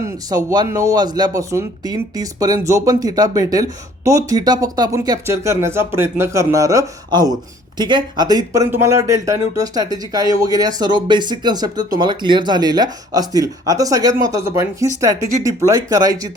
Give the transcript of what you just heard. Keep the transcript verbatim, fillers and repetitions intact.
सव्वा नऊ वाजल्यापासून तीन तीसपर्यंत जो पण थिटा भेटेल तो थिटा फक्त आपण कॅप्चर करण्याचा प्रयत्न करणार आहोत. ठीक आहे. आता इथपर्यंत तुम्हाला delta neutral strategy काय आहे वगैरे या सर्व बेसिक कन्सेप्ट तुम्हाला क्लिअर झालेल्या असतील. आता सगळ्यात महत्त्वाचा पॉईंट, ही स्ट्रॅटेजी डिप्लॉय करायची.